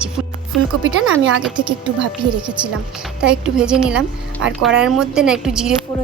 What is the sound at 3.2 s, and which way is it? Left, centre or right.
A woman's voice, centre.